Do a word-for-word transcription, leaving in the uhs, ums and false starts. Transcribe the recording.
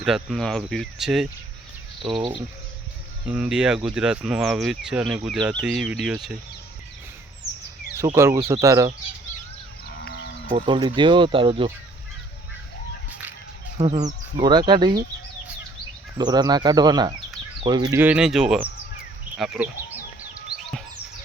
ગુજરાતનું આ વ્યૂ છે. તો ઇન્ડિયા ગુજરાતનું આ વ્યૂ છે અને ગુજરાતી વિડીયો છે. શું કરવું છે તારે? ફોટો લીધો તારો? જો, દોરા કાઢી. દોરા ના કાઢવાના, કોઈ વિડીયો નહીં જોવો આપણો.